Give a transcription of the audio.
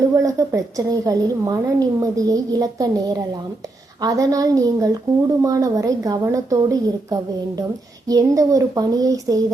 அலுவலக பிரச்சனைகளில் மன நிம்மதியை இழக்க நேரலாம். அதனால் நீங்கள் கூடுமானவரை கவனத்தோடு இருக்க வேண்டும். எந்த ஒரு பணியை செய்தாலும்.